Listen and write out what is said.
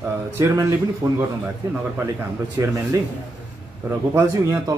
चेयरम्यानले पनि फोन गर्नुभएको थियो, नगरपालिका हाम्रो चेयरम्यानले, र गोपालज्यू यहाँ तल।